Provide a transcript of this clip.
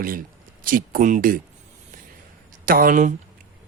சிக்குண்டு தானும்.